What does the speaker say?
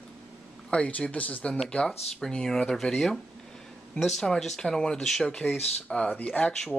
Hi YouTube, this is Them That Gots, bringing you another video. And this time I just kind of wanted to showcase the actual